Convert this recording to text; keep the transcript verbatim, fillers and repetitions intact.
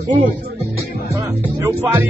Um. Eu faria.